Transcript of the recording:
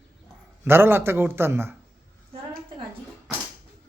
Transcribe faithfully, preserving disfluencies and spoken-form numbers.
धरावं लागतं का उठताना? धरावं लागतं का आजी?